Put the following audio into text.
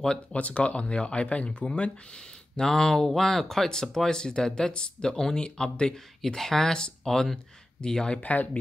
What's got on your iPad improvement. Now, what I'm quite surprised is that that's the only update it has on the iPad.